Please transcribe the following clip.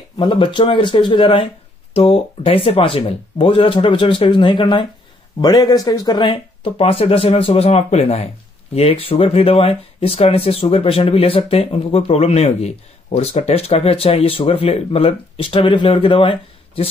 मतलब बच्चों में अगर इसका यूज किया जा रहा है तो 2.5 से 5 ml, बहुत ज्यादा छोटे बच्चों में इसका यूज नहीं करना है। बड़े अगर इसका यूज कर रहे हैं तो 5 से 10 ml सुबह शाम आपको लेना है। ये एक शुगर फ्री दवा है, इस कारण से शुगर पेशेंट भी ले सकते हैं, उनको कोई प्रॉब्लम नहीं होगी। और इसका टेस्ट काफी अच्छा है। ये शुगर मतलब स्ट्रॉबेरी फ्लेवर की दवा है। जिस